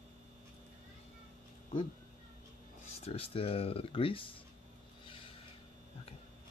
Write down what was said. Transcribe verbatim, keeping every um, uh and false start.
Good. Is there still grease? Okay.